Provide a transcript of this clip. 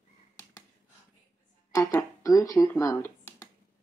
Active Bluetooth mode.